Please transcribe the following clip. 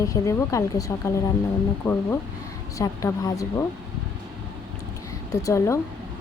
রেখে দেবো, কালকে সকালে রান্না বান্না করবো, শাকটা ভাজবো। তো চলো।